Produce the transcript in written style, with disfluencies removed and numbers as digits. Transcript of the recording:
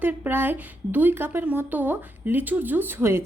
প্রায় 2 কাপের মতো লিচুর জুস হয়েছে।